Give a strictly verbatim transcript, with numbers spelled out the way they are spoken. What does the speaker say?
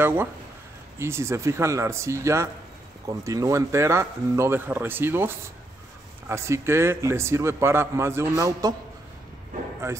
Agua. Y si se fijan, la arcilla continúa entera, no deja residuos, así que les sirve para más de un auto. Ahí.